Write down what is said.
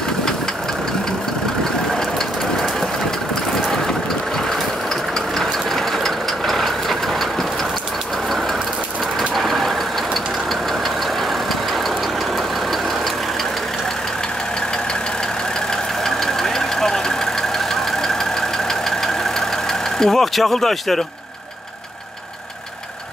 Ufak çakıl taşları.